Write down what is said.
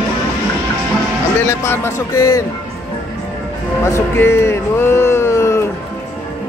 Ambil lepan, masukin. Masukin. Wuh.